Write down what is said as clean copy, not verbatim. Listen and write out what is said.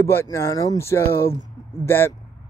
Button on them, so that